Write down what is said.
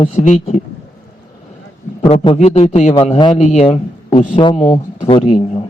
Світі. Проповідуйте Євангеліє усьому творінню.